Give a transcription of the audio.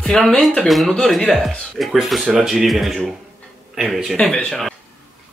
Finalmente abbiamo un odore diverso. E questo se la giri viene giù. E invece no.